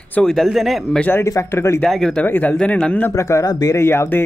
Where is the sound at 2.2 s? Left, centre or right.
Left.